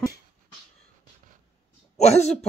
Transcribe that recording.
Why is it?